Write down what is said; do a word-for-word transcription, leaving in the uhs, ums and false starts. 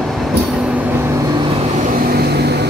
(no speech)